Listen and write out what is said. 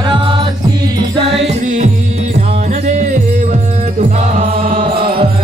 Shri Dnyandev Tukaram.